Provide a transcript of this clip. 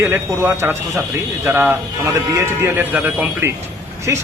D.El.Ed পড়ুয়া ছাত্রছাত্রী যারা আমাদের B Ed DElEd যাদের কমপ্লিট, সেই।